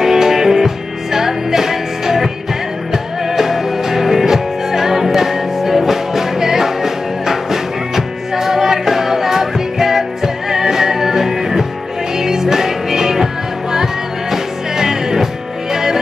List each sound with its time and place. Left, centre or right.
0.0 s music: centre